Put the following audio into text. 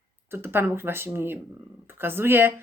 To Pan Bóg właśnie mi pokazuje.